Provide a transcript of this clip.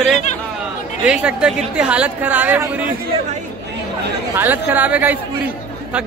देख सकते हो कितनी हालत खराब है, पूरी हालत खराब है गाइस पूरी। थक।